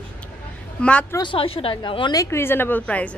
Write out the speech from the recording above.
মাত্র 600 টাকা, অনেক রিজনেবল প্রাইস।